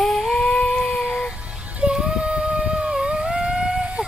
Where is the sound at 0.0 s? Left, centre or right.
Centre.